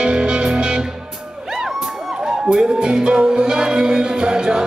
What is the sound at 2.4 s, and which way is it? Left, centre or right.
Music, centre.